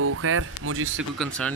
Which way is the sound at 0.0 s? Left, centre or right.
Right.